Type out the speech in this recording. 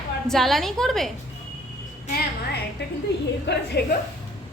জ্বালানি করবে? হ্যাঁ মা, একটা কিন্তু ইয়ে করা যায় গো।